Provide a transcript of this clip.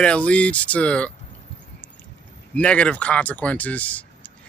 That leads to negative consequences.